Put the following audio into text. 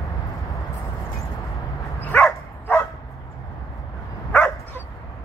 (no speech)